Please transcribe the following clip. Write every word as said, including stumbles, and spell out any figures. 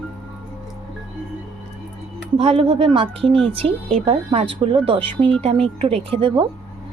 ভালোভাবে মাখিয়ে নিয়েছি। এবার মাছগুলো দশ মিনিট আমি একটু রেখে দেব।